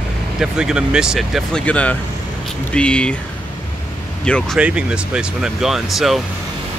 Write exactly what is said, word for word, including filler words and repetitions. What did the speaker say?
Definitely gonna miss it. Definitely gonna be, you know, craving this place when I'm gone. So.